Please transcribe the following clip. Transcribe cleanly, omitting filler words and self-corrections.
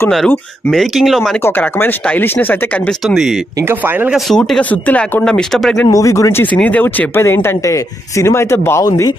Making లో మనకి ఒక రకమైన స్టైలిష్నెస్ అయితే కనిపిస్తుంది. ఇంకా ఫైనల్ గా సూటిగా సుత్తి లేకుండా mister pregnant movie గురించి సినీ దేవుడు చెప్పేది ఏంటంటే సినిమా అయితే బాగుంది.